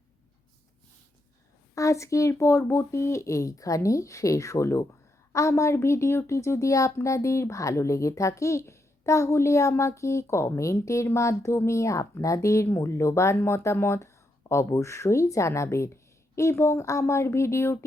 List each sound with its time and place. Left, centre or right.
1.7 s speech: left
12.6 s speech: left
16.8 s speech: left